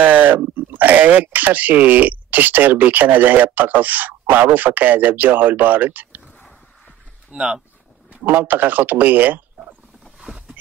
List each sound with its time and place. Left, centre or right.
0.0 s speech: right
7.3 s speech: centre
8.1 s speech: right
10.2 s boat: centre